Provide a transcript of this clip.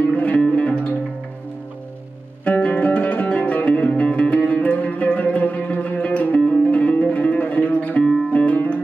(no speech)